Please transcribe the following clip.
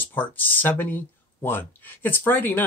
Part 71. It's Friday night.